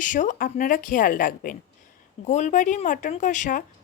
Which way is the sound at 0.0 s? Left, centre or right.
Left.